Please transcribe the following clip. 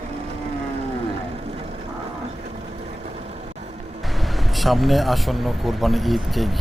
সামনে আসন্ন কোরবানি ঈদকে।